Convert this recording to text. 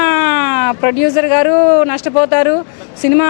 Producer గారు నష్టపోతారు, cinema.